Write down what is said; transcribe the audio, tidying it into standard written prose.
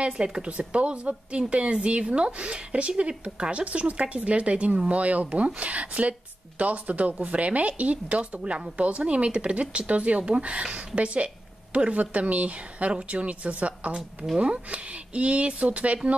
След като се ползват интензивно. Реших да ви покажа всъщност как изглежда един мой албум след доста дълго време и доста голямо ползване. Имайте предвид, че този албум беше първата ми работилница за албум и съответно